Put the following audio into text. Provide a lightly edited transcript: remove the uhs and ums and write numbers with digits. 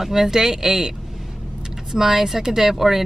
Day 8. It's my second day of orientation.